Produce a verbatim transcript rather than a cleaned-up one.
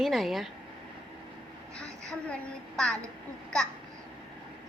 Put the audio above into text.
ที่ไหนอะ ถ้าถ้ามันมีป่าลึกๆอะ